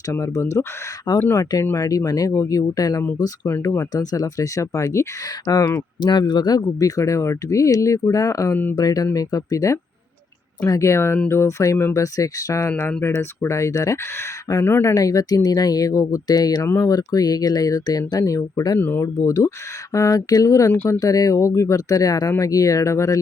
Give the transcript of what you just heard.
Customer ಬಂದರು. ಅವ್ರನ್ನೂ attend ಮಾಡಿ ಮನೆಗೆ ಹೋಗಿ ಊಟ ಎಲ್ಲ ಮುಗಿಸ್ಕೊಂಡು ಮತ್ತೊಂದು ಸಲ ಫ್ರೆಶ್ ಅಪ್ ಆಗಿ ನಾವಿವಾಗ ಗುಬ್ಬಿ ಕಡೆ ಹೊರಟ್ವಿ. ಇಲ್ಲಿ ಕೂಡ ಒಂದು ಬ್ರೈಡಲ್ ಮೇಕಪ್ ಇದೆ. ಹಾಗೆ ಒಂದು 5 ಮೆಂಬರ್ಸ್ ಎಕ್ಸ್ಟ್ರಾ ನಾನ್ ಬ್ರೈಡಲ್ಸ್ ಕೂಡ ಇದ್ದಾರೆ. ನೋಡೋಣ ಇವತ್ತಿನ ದಿನ ಹೇಗೆ ಹೋಗುತ್ತೆ, ನಮ್ಮ ವರ್ಕು ಹೇಗೆಲ್ಲ ಇರುತ್ತೆ ಅಂತ ನೀವು ಕೂಡ ನೋಡ್ಬೋದು. ಕೆಲವರು ಅಂದ್ಕೊತಾರೆ ಹೋಗಿ ಬರ್ತಾರೆ ಆರಾಮಾಗಿ 2 ಅವರಲ್ಲಿ.